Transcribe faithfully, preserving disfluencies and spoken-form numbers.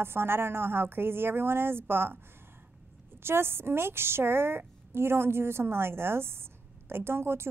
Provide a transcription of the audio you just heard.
Fun. I don't know how crazy everyone is, but just make sure you don't do something like this. Like, don't go too